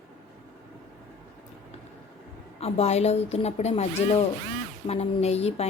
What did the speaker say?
ఆ బాయిల్ అవుతున్నప్పుడే మధ్యలో మనం నెయ్యి పైన.